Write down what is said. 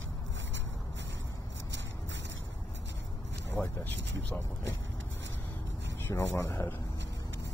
I like that she keeps up with me. She don't run ahead.